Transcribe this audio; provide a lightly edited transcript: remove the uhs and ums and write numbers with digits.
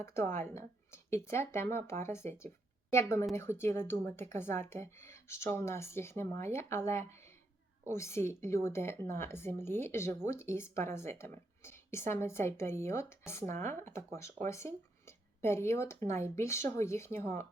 Актуальна. І це тема паразитів. Як би ми не хотіли думати, казати, що у нас їх немає, але усі люди на землі живуть із паразитами. І саме цей період, весна, а також осінь, період найбільшого їхнього